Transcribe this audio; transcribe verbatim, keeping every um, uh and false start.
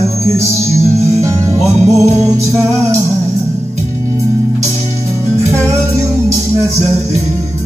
Kiss you one more time and held you as I did.